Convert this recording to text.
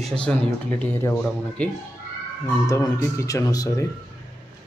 ఉంది utility area కూడా మనకి. అంతా మనకి కిచెన్ వస్తుంది.